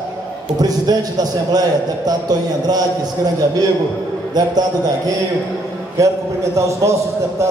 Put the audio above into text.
O presidente da Assembleia, deputado Toninho Andrade, esse grande amigo, deputado Gaguinho. Quero cumprimentar os nossos deputados.